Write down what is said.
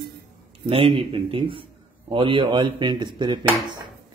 नई नई पेंटिंग्स और ये oil paint, spray paints.